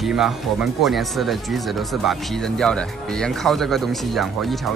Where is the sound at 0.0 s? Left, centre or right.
Centre.